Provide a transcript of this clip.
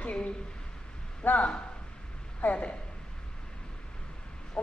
急に。なあ、颯。